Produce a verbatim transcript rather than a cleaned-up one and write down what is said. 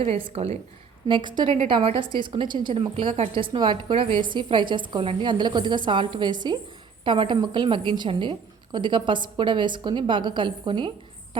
వేసుకోవాలి. నెక్స్ట్ రెండు టమాటాస్ తీసుకుని చిన్న చిన్న ముక్కలుగా కట్ చేసుకుని వాటి కూడా వేసి ఫ్రై చేసుకోవాలండి. అందులో కొద్దిగా సాల్ట్ వేసి టమాటా ముక్కలు మగ్గించండి. కొద్దిగా పసుపు కూడా వేసుకుని బాగా కలుపుకొని.